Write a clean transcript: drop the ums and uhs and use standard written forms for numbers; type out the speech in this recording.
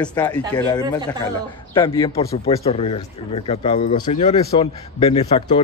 Y que además la jala. También, por supuesto, rescatado. Los señores son benefactores.